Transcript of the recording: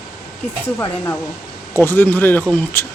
কিচ্ছু পারে না ও। কতদিন ধরে এরকম হচ্ছে?